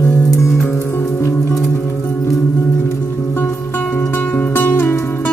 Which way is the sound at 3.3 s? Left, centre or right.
Left.